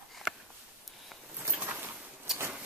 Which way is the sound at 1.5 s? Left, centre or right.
Right.